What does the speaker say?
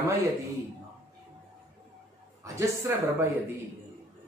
பிரமயதி, அஜஸ்ர பிரபயதி.